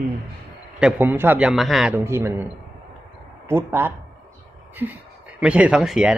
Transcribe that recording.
แต่ผมชอบยามาฮ่าตรงที่มัน ปูดปัด ไม่ใช่ท้องเสียนะ